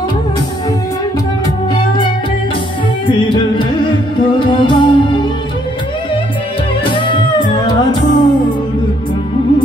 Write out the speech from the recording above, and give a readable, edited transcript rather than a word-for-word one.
விரல்கள் தொடவா மார்போடு.